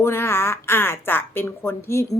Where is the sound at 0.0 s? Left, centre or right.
Left.